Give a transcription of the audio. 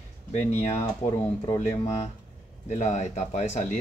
Venía por un problema de la etapa de salida.